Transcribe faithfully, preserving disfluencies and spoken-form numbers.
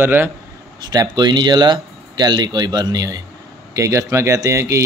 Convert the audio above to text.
कर रहा है, स्टेप कोई नहीं चला, कैलोरी कोई बर्न नहीं हुई। कई कस्टमर कहते हैं कि।